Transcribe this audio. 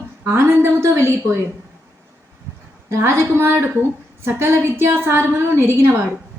ఆనందముతో వెలిగిపోయాను. రాజకుమారుడుకు సకల విద్యాసారమును నెరిగినవాడు.